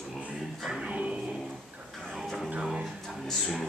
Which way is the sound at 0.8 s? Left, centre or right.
Right.